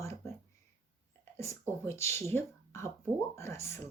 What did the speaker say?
З овочів або рослин.